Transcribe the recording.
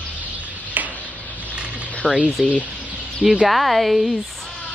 Crazy. You guys.